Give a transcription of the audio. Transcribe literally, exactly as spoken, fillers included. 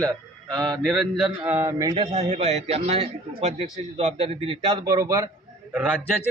अ, निरंजन अ, मेंढे साहेब आहेत, त्यांना उपाध्यक्षाची जबाबदारी दिली. त्याचबरोबर राज्याचे.